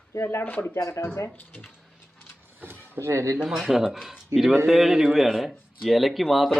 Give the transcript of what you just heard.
ഇതെല്ലാം കൂടെ പൊടിച്ചാ കേട്ടോ. പക്ഷേ പക്ഷേ ഇലയില്ലമ്മ. 27 രൂപയാണ് ഇലയ്ക്ക് മാത്രം.